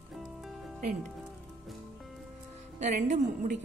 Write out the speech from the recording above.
2. இந்த ரெண்டு முடிக்கு.